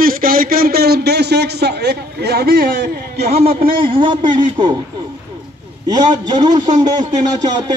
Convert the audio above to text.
इस कार्यक्रम का उद्देश्य एक यह भी है कि हम अपने युवा पीढ़ी को यह जरूर संदेश देना चाहते।